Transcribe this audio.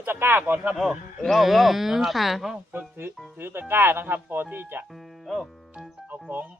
ตะกร้าก่อนครับผม เอา อืมค่ะ ฝึกถือตะกร้านะครับ พอที่จะ เอาของ